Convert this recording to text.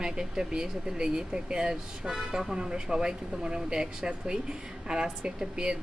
এক একটা বিয়ের সাথে লেগেই থাকে, আর তখন আমরা সবাই কিন্তু মোটামুটি একসাথ হই। আর আজকে একটা বিয়ের।